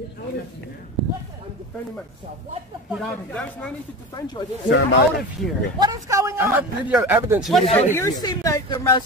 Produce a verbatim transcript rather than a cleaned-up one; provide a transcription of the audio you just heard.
I'm defending myself. Get out of here. There's no need to defend you. I didn't Get out of here. What is going on? I have video evidence. Listen, you seem like the most.